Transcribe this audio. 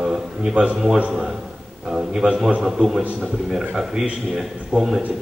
Невозможно думать, например, о Кришне в комнате,